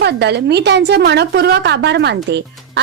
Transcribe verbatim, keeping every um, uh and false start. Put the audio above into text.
बद्दल मी त्यांचे मनपूर्वक आभार मानते.